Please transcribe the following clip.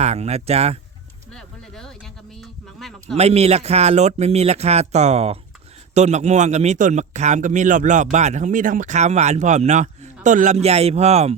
างนะจ๊ะ เลือกบ่เลยเด้อ ยังก็มีหมากไม้หมากตอก ไม่มีราคาลด ไม่มีราคาต่อ ต้นหมากม่วงก็มี ต้นมะขามก็มีรอบๆ บ้าน ทั้งมีทั้งมะขามหวานพร้อมเนาะ ต้นลำไยพร้อม